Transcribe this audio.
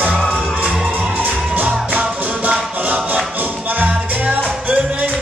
I got a gal, her name.